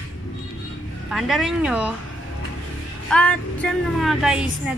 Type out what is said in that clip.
Paandarin nyo. At dyan mga guys,